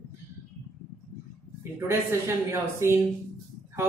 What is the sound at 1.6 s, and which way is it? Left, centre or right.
Speech, right.